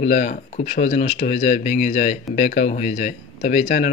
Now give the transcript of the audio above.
এগুলা খুব সহজে নষ্ট হয়ে যায়, ভেঙে যায়, বেঁকাও হয়ে যায়। তবে এই চায়না।